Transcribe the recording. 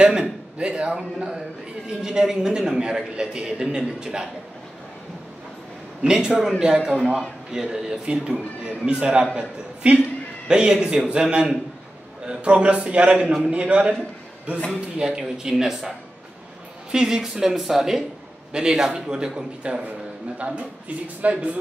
ለምን አሁን engineering ምንድን ነው የሚያደርግለት ይሄ ልንል እንችላለን። Nature ኡ እንዲያውቀው ነዋ። የ field ኡ የሚሰራበት field በየጊዜው ዘመን progress እያደረግን ነው የምንሄደው አይደለም። ብዙ ጥያቄዎች ይነሳሉ። ፊዚክስ ለምሳሌ በሌላ field ወደ ኮምፒውተር እመጣለሁ። ፊዚክስ ላይ ብዙ